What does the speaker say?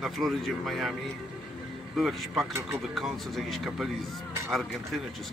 Na Florydzie w Miami. Był jakiś punk rockowy koncert jakiejś kapeli z Argentyny czy z